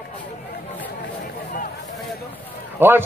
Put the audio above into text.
Oh,